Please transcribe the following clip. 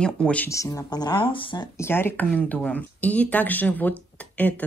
Мне очень сильно понравился, я рекомендую. И также вот этот.